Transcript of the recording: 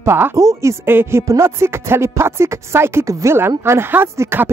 Who is a hypnotic, telepathic, psychic villain and has the